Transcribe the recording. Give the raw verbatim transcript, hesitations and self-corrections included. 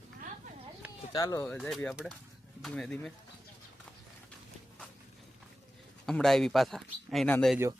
તો ચાલો હવે જઈએ આપણે ધીમે ધીમે. હમણાં આવી પાછા અહીંના દેજો.